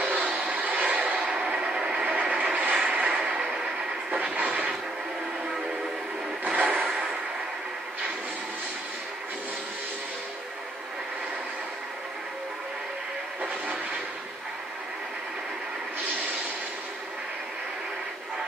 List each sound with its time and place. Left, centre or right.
0.0 s a sound: right
1.3 s vehicle: centre
4.1 s train: right
6.4 s train: right